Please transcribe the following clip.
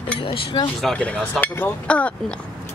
If you guys should know. She's not getting us Taco Bell? No.